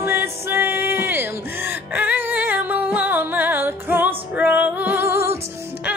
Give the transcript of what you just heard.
Listen, I am alone at the crossroads.